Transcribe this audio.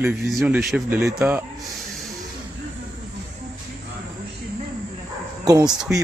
Les visions des chefs de l'État construit.